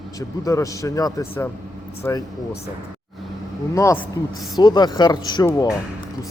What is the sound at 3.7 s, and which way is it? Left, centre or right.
Speech, centre.